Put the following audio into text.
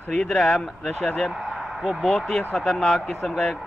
ख़रीद रहा है रशिया से, वो बहुत ही ख़तरनाक किस्म का एक।